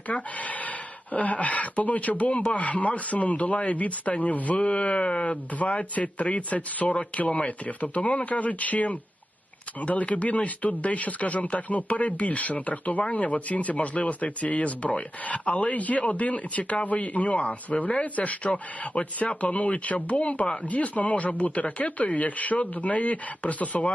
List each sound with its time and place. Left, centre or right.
0.1 s speech: left
20.7 s speech: left